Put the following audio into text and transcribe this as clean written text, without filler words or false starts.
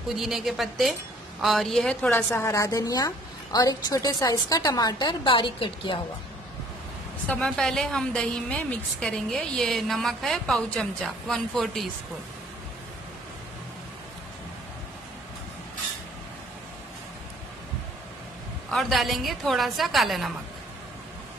पुदीने के पत्ते और यह है थोड़ा सा हरा धनिया और एक छोटे साइज का टमाटर बारीक कट किया हुआ। समय पहले हम दही में मिक्स करेंगे। ये नमक है 1/4 चमचा, 1/4 टीस्पून। और डालेंगे थोड़ा सा काला नमक।